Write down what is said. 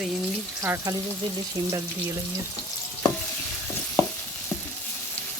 ইন্দি খালি যে শিম বাজি দিয়ে লইয়ের।